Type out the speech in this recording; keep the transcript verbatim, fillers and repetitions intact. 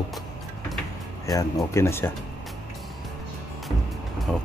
Ayan, okay na siya.